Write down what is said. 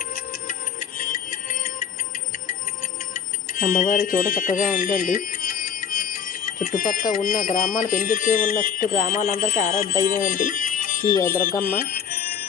అమ్మవారి చూడ చక్కగా ఉందండి. చుట్టుపక్క ఉన్న గ్రామాలు, పెందుర్తి ఉన్న చుట్టూ గ్రామాలందరికీ ఆరాధ్య దైవం అండి ఈ దుర్గమ్మ.